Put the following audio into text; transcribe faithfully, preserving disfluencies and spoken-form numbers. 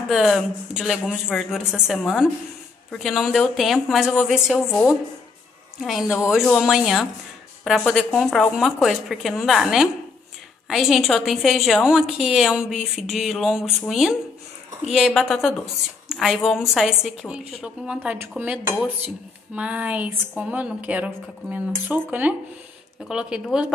De legumes e verduras essa semana, porque não deu tempo, mas eu vou ver se eu vou ainda hoje ou amanhã pra poder comprar alguma coisa, porque não dá, né? Aí, gente, ó, tem feijão, aqui é um bife de lombo suíno e aí batata doce. Aí vou almoçar esse aqui hoje. Gente, eu tô com vontade de comer doce, mas como eu não quero ficar comendo açúcar, né? Eu coloquei duas